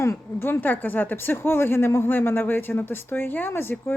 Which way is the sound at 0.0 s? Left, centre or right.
Left.